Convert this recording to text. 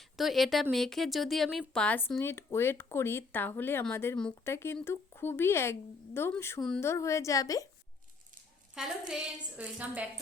তো এটা মেখে যদি আমি 5 মিনিট ওয়েট করি তাহলে আমাদের মুখটা কিন্তু খুবই একদম সুন্দর হয়ে যাবে। Hello friends, welcome back.